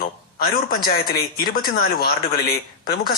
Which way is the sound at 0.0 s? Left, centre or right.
Left.